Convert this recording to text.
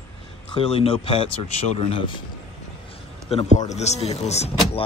Clearly no pets or children have been a part of this vehicle's life.